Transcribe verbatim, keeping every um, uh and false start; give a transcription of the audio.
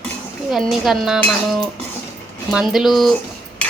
ఇవన్నీ కన్నా మనం మందులు.